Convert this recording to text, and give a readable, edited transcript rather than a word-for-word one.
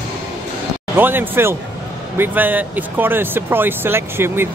Right then, Phil, it's quite a surprise selection with